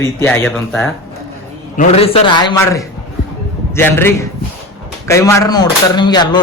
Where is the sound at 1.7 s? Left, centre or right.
Left.